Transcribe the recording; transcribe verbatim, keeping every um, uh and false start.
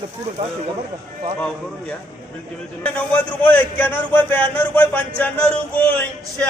भाव करून घ्या. नव्वद रुपये, एक्क्याण्णव रुपये, ब्याण्णव रुपये, पंच्याण्णव रुपये.